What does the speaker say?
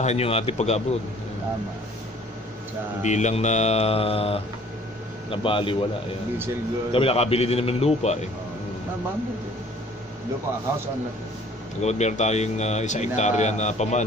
Yung ating pag-abroad. Tama. Sa Hindi lang na nabaliwala. Ayan. Diesel girl. Kami nakabili din naman lupa eh. Tama mo din. Lupa, house on lot. Hanggang meron tayong isang ektarya na pamana.